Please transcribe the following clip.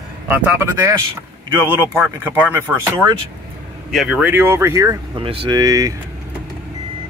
On top of the dash, you do have a little compartment for storage. You have your radio over here. Let me see.